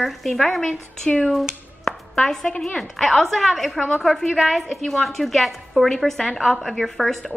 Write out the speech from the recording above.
The environment to buy secondhand. I also have a promo code for you guys if you want to get 40% off of your first